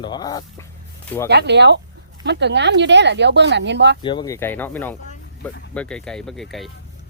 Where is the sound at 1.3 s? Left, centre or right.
Right.